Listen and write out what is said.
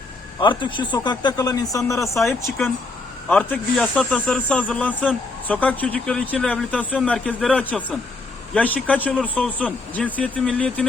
Artık şu sokakta kalan insanlara sahip çıkın. Artık bir yasa tasarısı hazırlansın. Sokak çocukları için rehabilitasyon merkezleri açılsın. Yaşı kaç olursa olsun, cinsiyeti, milliyetini